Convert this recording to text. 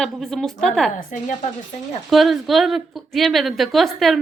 Bu bizim usta da. Vallahi sen yapabilirsen yap. Görünüp diyemedim de göster.